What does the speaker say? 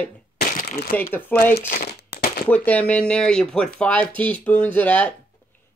You take the flakes, put them in there. You put 5 teaspoons of that.